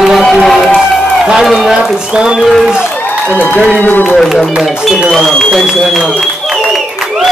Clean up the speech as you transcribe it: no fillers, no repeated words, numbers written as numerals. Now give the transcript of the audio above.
Rocky Ones, Highland Rapids Stomplers, and the Dirty River Boys up next. Stick around. Thanks for hanging out.